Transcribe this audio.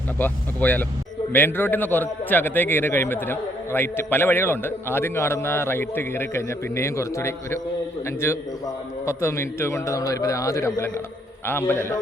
അപ്പോൾ നമുക്ക് പോയാലോ. മെയിൻ റോഡിൽ നിന്ന് കുറച്ച് അകത്തേക്ക് കയറി കഴിയുമ്പോഴത്തേനും റൈറ്റ് പല വഴികളുണ്ട്. ആദ്യം കാണുന്ന റൈറ്റ് കയറി കഴിഞ്ഞാൽ പിന്നെയും കുറച്ചുകൂടി ഒരു 5-10 മിനിറ്റ് കൊണ്ട് നമ്മൾ വരുമ്പോൾ ആദ്യം ഒരു അമ്പലം കാണാം. ആ അമ്പലമല്ല,